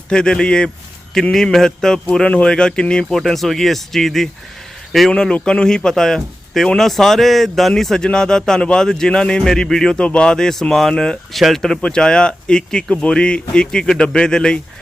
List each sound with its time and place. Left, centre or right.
0.1 s speech: centre
3.2 s speech: centre